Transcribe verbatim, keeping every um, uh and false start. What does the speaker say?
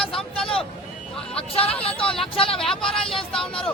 సంస్థలు అక్షరాలతో లక్షల వ్యాపారాలు చేస్తా ఉన్నారు.